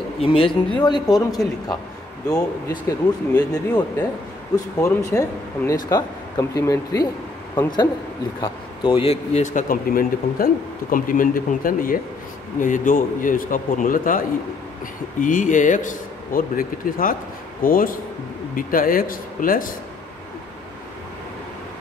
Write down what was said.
Imaginary वाली form से लिखा, जो जिसके रूट्स इमेजनरी होते हैं उस फॉर्म से हमने इसका कम्प्लीमेंट्री फंक्शन लिखा। तो ये इसका कम्प्लीमेंट्री फंक्शन, तो कम्प्लीमेंट्री फंक्शन ये इसका फॉर्मूला था ई एक्स और ब्रैकेट के साथ cos beta x plus.